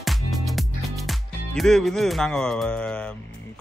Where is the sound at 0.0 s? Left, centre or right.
Centre.